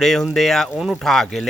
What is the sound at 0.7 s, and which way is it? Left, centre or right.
Speech, centre.